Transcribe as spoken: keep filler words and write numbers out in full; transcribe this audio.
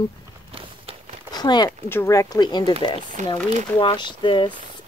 Plant directly into this. Now we've washed this.